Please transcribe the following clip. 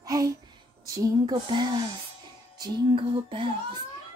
Hey, jingle bells, jingle bells.